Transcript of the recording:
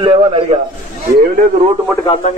లేవని అడిగా. ఏమి లేదు, రోడ్డు మట్టుకు అందంగా.